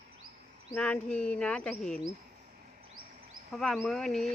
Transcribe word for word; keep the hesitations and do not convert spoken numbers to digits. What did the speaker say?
นานทีนะจะเห็น เพราะว่ามื้อนี้